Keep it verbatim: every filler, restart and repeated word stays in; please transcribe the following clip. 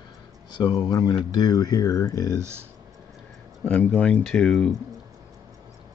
So what I'm gonna do here is I'm going to